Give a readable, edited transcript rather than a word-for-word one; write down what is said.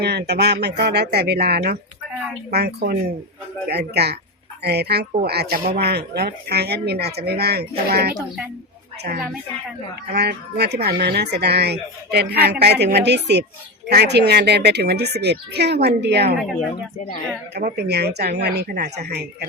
งานแต่ว่ามันก็แล้วแต่เวลาเนาะ บางคนอาจจะทางปูอาจจะไม่ว่าง แล้วทางแอดมินอาจจะไม่ว่าง แต่ว่า ไม่ตรงกัน จ้ะ เวลาไม่ตรงกัน แต่ว่างวดที่ผ่านมาน่าเสียดาย เดินทางไปถึงวันที่10ทางทีมงานเดินไปถึงวันที่11แค่วันเดียว เดียวเสียดาย ก็ว่าเป็นหยังจางวันนี้เพนอาจจะให้ก็